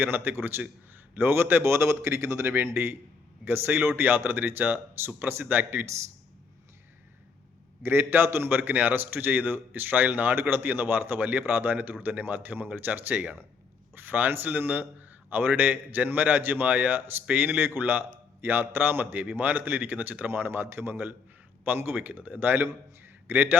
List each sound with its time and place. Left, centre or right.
0.0 s a man's voice: right
7.8 s a man's voice: right